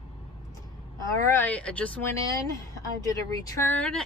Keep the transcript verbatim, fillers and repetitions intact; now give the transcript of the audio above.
All right, I just went in, I did a return.